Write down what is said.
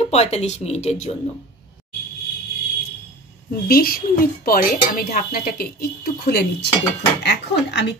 45 মিনিটের জন্য। 20 মিনিট পরে আমি ঢাকনাটাকে একটু খুলে নিচ্ছি। দেখুন, এখন আমি